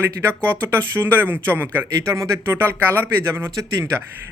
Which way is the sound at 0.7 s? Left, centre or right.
Right.